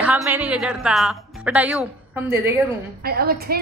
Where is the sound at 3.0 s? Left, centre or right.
Right.